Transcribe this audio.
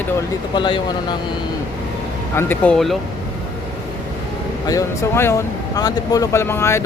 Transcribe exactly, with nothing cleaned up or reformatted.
Idol, dito pala yung ano ng Antipolo. Ayun. So ngayon, ang Antipolo pala, mga idol.